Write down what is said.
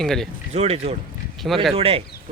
Single आहे? जोड आहे, जोड. किंमत काय? जोड आहे.